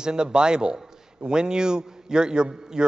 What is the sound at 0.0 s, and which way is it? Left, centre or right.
A man's voice, right.